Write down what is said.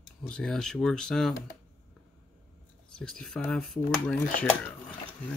We'll see how she works out. 65 Ford Ranchero.